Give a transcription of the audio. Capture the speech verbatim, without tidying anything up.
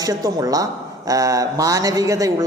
മനുഷ്യത്വമുള്ള, ആ, മാനവികതയുള്ള.